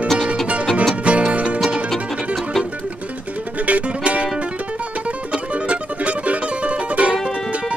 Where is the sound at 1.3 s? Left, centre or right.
Right.